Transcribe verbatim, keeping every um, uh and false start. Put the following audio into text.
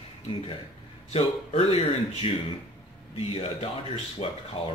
Okay. So earlier in June, the uh, Dodgers swept Colorado.